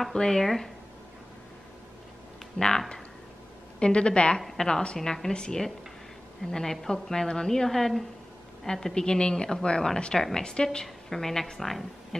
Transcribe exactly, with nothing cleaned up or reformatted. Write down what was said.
Top layer, not into the back at all, so you're not gonna see it. And then I poke my little needle head at the beginning of where I wanna start my stitch for my next line.